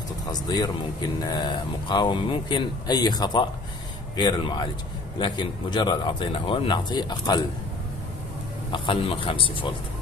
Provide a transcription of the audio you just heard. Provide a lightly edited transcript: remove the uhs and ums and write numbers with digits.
تصدير، ممكن مقاومة، ممكن أي خطأ غير المعالج. لكن مجرد أعطينا هون نعطيه أقل من 5 فولت.